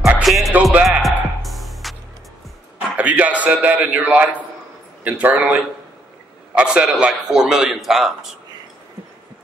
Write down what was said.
I can't go back. Have you guys said that in your life internally? I've said it like 4 million times.